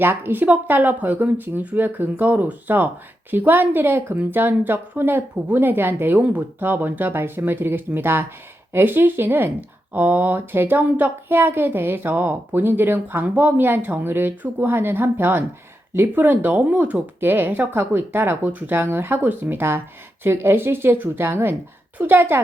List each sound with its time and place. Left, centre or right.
0.0 s a woman's voice: right